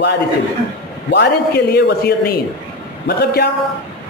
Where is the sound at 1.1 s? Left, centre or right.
Left.